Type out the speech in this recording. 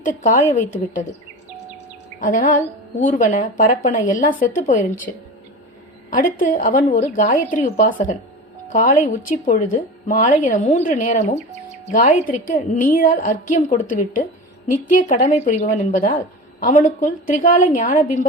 காய வைத்து விட்டது. அதனால் ஊர்வன பரப்பன எல்லாம் செத்து போயிருந்துச்சு. அடுத்து அவன் ஒரு காயத்ரி உபாசகன். காலை உச்சி பொழுது மாலை என 3 நேரமும் காயத்ரிக்கு நீரால் அர்க்கியம் கொடுத்துவிட்டு நித்திய கடமை புரிபவன் என்பதால் அவனுக்குள் திரிகால ஞானபிம்ப